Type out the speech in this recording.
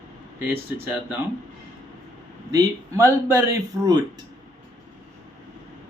Taste చేద్దాం. The mulberry fruit.